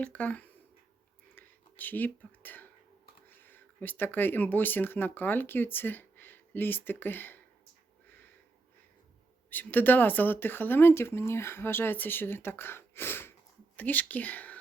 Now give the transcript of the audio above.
Калька, чіпорт. Ось такий ембосінг на кальки, оці лістики. В общем, додала золотих елементів. Мені вважається, що так трішки.